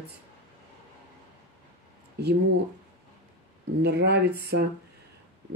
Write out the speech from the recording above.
Ему нравится.